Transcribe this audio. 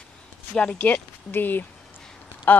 You got to get the